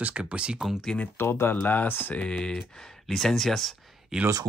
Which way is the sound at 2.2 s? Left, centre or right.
Left.